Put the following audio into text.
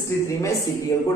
में सीपीएल को।